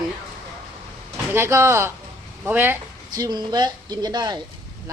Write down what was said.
ยังไงก็มาแวะชิมแวะกินกันได้